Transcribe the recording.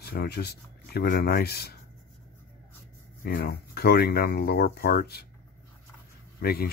So just give it a nice, you know, coating down the lower parts, making